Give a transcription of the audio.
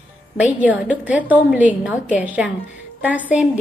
Bấy giờ Đức Thế Tôn liền nói kệ rằng: ta xem.